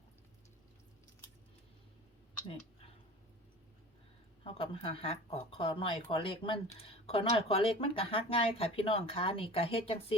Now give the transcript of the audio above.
นี่ เฮาก็มาหักออก ข้อน้อยข้อเล็กมัน ข้อน้อยข้อเล็กมันก็หักง่ายค่ะพี่น้องคะ นี่ก็เฮ็ดจั่งซี้